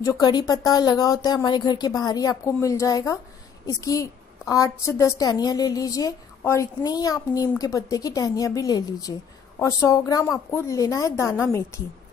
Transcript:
जो कड़ी पत्ता लगा होता है हमारे घर के बाहर ही आपको मिल जाएगा। इसकी 8 से 10 टहनियाँ ले लीजिए और इतनी ही आप नीम के पत्ते की टहनियाँ भी ले लीजिए। और 100 ग्राम आपको लेना है दाना मेथी।